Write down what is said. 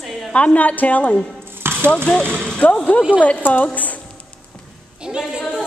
I'm not telling. Go Google it, folks.